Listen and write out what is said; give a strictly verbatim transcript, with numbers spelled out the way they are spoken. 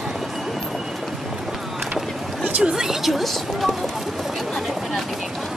伊就是伊就是喜欢往侬旁边。